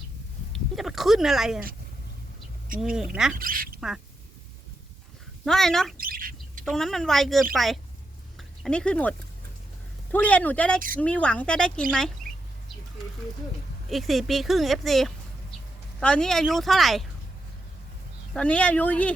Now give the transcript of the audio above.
มันจะไปขึ้นอะไรอ่ะ นี่นะ มา น้อยเนาะ ตรงนั้นมันไวเกินไป อันนี้ขึ้นหมด ทุเรียนหนูจะได้มีหวังจะได้กินไหม อีก 4 ปีครึ่ง อีก 4 ปีครึ่ง FC ตอนนี้อายุเท่าไหร่ ตอนนี้อายุยี่